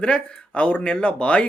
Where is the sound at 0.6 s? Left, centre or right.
Left.